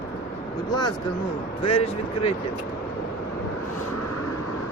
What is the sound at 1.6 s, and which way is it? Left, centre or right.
Speech, centre.